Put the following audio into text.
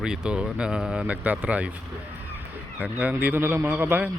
Rito na nagta-thrive. Hanggang dito na lang, mga kabayan.